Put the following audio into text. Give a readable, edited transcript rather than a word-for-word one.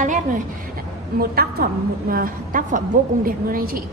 Led này, một tác phẩm vô cùng đẹp luôn anh chị.